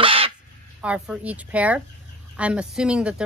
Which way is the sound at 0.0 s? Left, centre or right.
Centre.